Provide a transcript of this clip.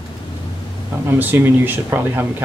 I'm assuming you should probably have them